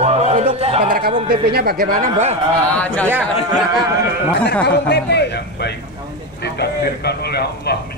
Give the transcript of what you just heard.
Untuk Bantarkawung TV-nya bagaimana, Mbah? Ya, silakan. Bantarkawung TV. Yang baik ditakdirkan oleh Allah.